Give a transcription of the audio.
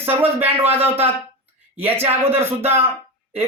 सर्वच बँड वाजवतात. याच्या अगोदर सुद्धा. एक.